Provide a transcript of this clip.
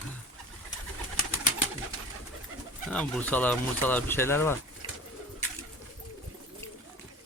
Ha, Bursalar, Mursalar bir şeyler var.